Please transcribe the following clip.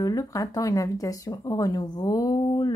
Le printemps, une invitation au renouveau.